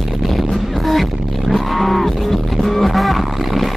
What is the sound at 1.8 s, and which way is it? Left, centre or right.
Music, centre.